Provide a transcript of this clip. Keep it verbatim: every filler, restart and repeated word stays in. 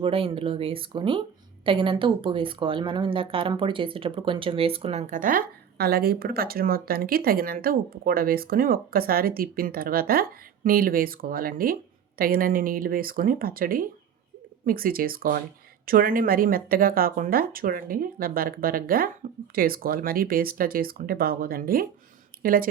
కూడా ఇందులో వేసుకొని తగినంత ఉప్పు వేసుకోవాలి. మనం ఇందాక కారం పొడి చేసేటప్పుడు కొంచెం వేసుకున్నాం కదా, అలాగే ఇప్పుడు పచ్చడి మొత్తానికి తగినంత ఉప్పు కూడా వేసుకుని ఒక్కసారి తిప్పిన తర్వాత నీళ్ళు వేసుకోవాలండి. తగినన్ని నీళ్ళు వేసుకొని పచ్చడి మిక్సీ చేసుకోవాలి. చూడండి, మరీ మెత్తగా కాకుండా చూడండి ఇలా బరక బరకగా చేసుకోవాలి. మరీ పేస్ట్లా చేసుకుంటే బాగోదండి. ఇలా.